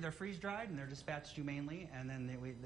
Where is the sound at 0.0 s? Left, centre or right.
Centre.